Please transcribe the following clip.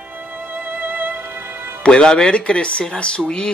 Pueda ver crecer a su hijo.